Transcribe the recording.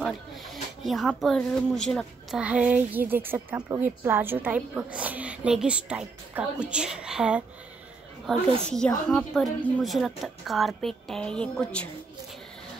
और यहाँ पर मुझे लगता है ये देख सकते हैं आप लोग, ये प्लाजो टाइप लेगिस टाइप का कुछ है। और गाइस यहाँ पर मुझे लगता है कारपेट है ये कुछ।